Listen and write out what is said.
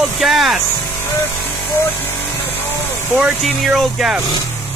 Gas. 14-year-old gas.